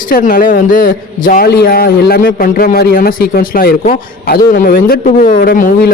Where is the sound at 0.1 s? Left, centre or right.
Left.